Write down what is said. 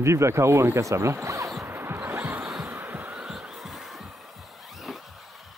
Vive la carreau incassable, hein.